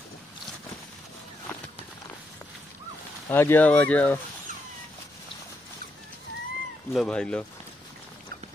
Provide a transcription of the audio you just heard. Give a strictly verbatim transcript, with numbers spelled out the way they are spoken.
आ जाओ आ जाओ, लो भाई लो।